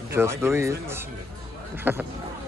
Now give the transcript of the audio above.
Just do it.